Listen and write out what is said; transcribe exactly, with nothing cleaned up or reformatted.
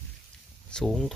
สูง